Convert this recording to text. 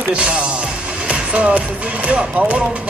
でした。さあ続いてはパオロン。